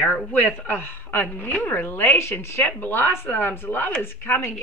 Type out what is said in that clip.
With a new relationship blossoms. Love is coming.